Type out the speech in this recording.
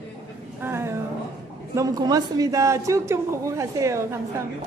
아유, 너무 고맙습니다. 쭉 좀 보고 가세요. 감사합니다.